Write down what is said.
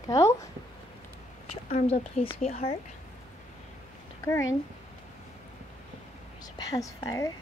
Go. Put your arms up, please, sweetheart. Tuck her in. Here's a pacifier.